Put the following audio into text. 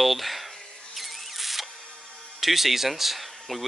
Two seasons. We